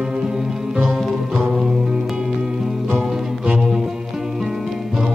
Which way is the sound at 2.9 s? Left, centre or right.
Centre.